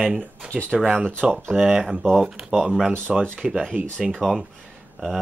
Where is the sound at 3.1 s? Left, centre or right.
Centre.